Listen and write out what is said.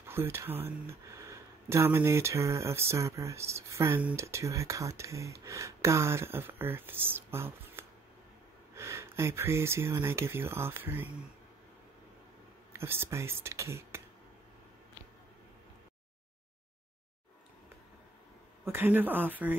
Pluton, dominator of Cerberus, friend to Hecate, god of earth's wealth. I praise you and I give you offering of spiced cake. What kind of offering?